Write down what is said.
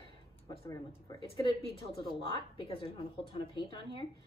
What's the word I'm looking for? It's gonna be tilted a lot because there's not a whole ton of paint on here.